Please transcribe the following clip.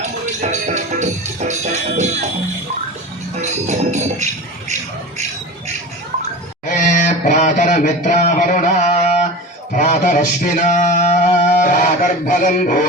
ప్రాతరమిత్రావరుణా ప్రాతరశ్వినా ప్రాతర్భగం.